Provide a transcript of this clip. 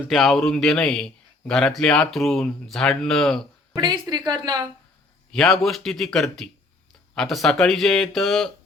ते आवरून देणं आहे, घरातले आथरून झाडणं, कपडे इस्त्री करणं. ह्या गोष्टी ती करती. आता सकाळी जे आहे तर.